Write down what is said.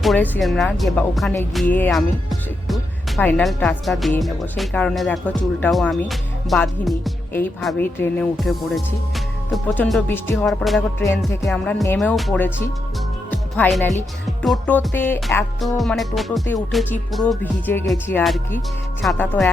করেছিলাম না যে বা ওখানে গিয়ে আমি একটু ফাইনাল টাচটা দিয়ে নেব। সেই কারণে দেখো চুলটাও আমি বাঁধিনি, এইভাবেই ট্রেনে উঠে পড়েছি। তো প্রচণ্ড বৃষ্টি হওয়ার পরে দেখো ট্রেন থেকে আমরা নেমেও পড়েছি ফাইনালি। টোটোতে এত মানে টোটোতে উঠেছি পুরো ভিজে গেছি আর কি, ছাতা তো।